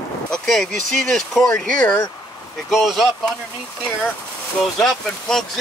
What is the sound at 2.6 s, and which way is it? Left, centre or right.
Speech, centre.